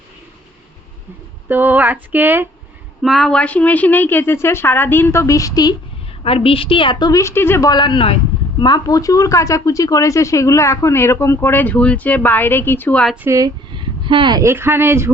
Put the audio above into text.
তো আজকে মা ওয়াশিং মেশিনেই কেচেছে। সারাদিন তো বৃষ্টি, আর বৃষ্টি এত বৃষ্টি যে বলার নয়। মা প্রচুর কাচাকুচি করেছে, সেগুলো এখন এরকম করে ঝুলছে, বাইরে কিছু আছে, হ্যাঁ এখানে।